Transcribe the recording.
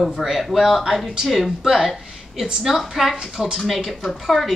Over it. Well, I do too, but it's not practical to make it for parties.